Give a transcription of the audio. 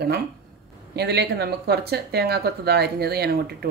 ഇതിലേക്ക് നമുക്ക് കുറച്ച് തേങ്ങാക്കൊത്ത് അരിഞ്ഞത് ഞാൻ അങ്ങോട്ട് ഇട്ട്.